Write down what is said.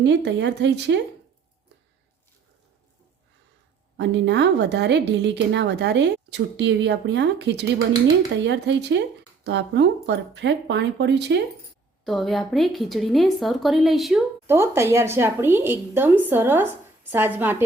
તૈયાર થઈ છે અને ના વધારે ઢીલી કે ના વધારે છૂટી એવી આપણી આ ખીચડી બનીને તૈયાર થઈ છે. તો આપણું પરફેક્ટ પાણી પડ્યું છે. તો હવે આપણે ખીચડીને સર્વ કરી લઈશું. તો તૈયાર છે આપણી એકદમ સરસ સાંજ માટે.